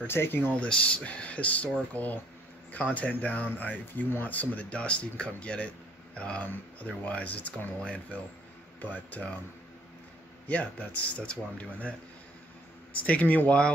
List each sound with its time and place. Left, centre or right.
0.0 s speech: left
0.6 s speech: left
10.5 s speech: left
13.0 s speech: left